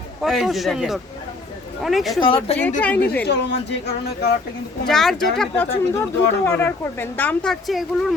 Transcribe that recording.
কত সুন্দর, অনেক সুন্দর। যেটাই নেবেন, চলমান, যে কারণে কালারটা কিন্তু যার যেটা পছন্দ দ্রুত অর্ডার করবেন। দাম থাকছে এগুলোর।